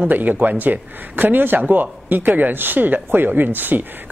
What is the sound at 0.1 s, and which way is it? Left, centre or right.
Speech, right.